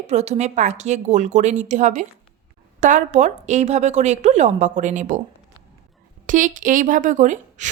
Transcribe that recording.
প্রথমে পাকিয়ে গোল করে নিতে হবে, তারপর এইভাবে করে একটু লম্বা করে নেব। ঠিক এইভাবে করে।